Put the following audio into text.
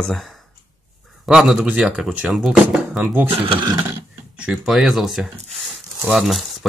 Ладно, друзья, короче, unboxing. Unboxing там тут еще и порезался. Ладно, спасибо.